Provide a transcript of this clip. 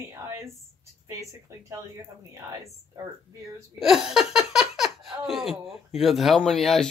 Eyes to basically tell you how many eyes or beers we had. Oh. You got how many eyes?